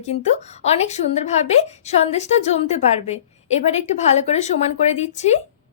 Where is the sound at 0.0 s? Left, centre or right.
Centre.